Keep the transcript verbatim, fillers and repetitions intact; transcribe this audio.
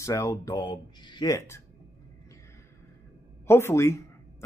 Sell dog shit. Hopefully,